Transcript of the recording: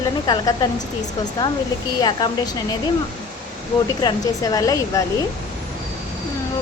వీళ్ళని కలకత్తా నుంచి తీసుకొస్తాం. వీళ్ళకి అకామిడేషన్ అనేది బోటికి రన్ చేసే వాళ్ళే ఇవ్వాలి.